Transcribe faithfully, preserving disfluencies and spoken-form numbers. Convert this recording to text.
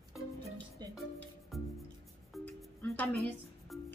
Tamis din. Ang tamis.